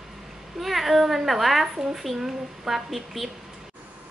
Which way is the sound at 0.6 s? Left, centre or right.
Centre.